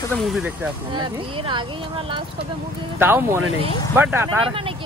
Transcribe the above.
সাথে মুভি দেখতে আসলাম নাকি? বিয়ের আগেই আমরা লাস্ট কবে মুভি তাও মনে নেই, বাট তার মানে কি।